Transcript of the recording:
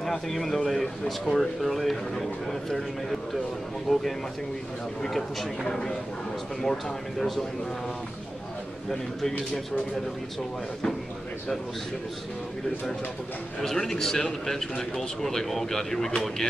Yeah, I think even though they scored early in the third and made it one goal game, I think we kept pushing and we spent more time in their zone than in previous games where we had the lead. So I think we did a better job of that. Was there anything said on the bench when that goal scored, like, oh God, here we go again?